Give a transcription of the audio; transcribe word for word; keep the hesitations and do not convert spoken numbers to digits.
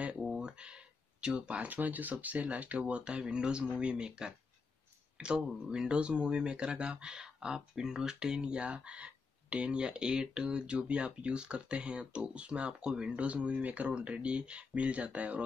और जो पांचवा जो सबसे लास्ट है वो होता है Windows movie maker. तो Windows movie maker का आप विंडोज़ टेन या टेन या एट जो भी आप यूज़ करते हैं तो उसमें आपको Windows movie maker already मिल जाता है। और।